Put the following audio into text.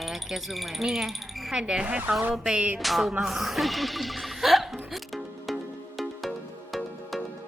แกซูมไง นี่ไง ให้เดี๋ยวให้เขาไปซูมเอา